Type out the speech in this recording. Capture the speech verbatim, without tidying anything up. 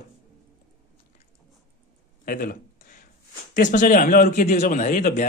है त। ल, त्यस पछाडि हामीलाई अरू के दिएको छ भन्दाखेरि द।